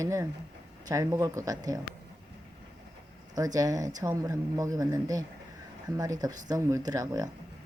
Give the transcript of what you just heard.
얘는 잘 먹을 것 같아요. 어제 처음으로 한번 먹여봤는데 한 마리 덥석 물더라고요.